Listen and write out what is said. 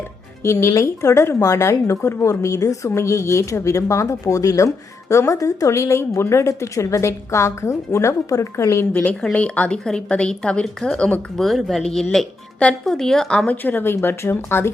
இந்நிலை தொடருமானால் நுகர்வோர் மீது சுமையை ஏற்ற விரும்பாத போதிலும் எமது தொழிலை முன்னெடுத்துச் செல்வதற்காக உணவுப் பொருட்களின் விலைகளை அதிகரிப்பதை தவிர்க்க எமக்கு வேறு வழியில்லை. தற்போதைய அமைச்சரவை மற்றும்.